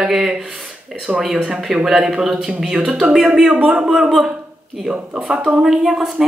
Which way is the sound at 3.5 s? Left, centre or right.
Right.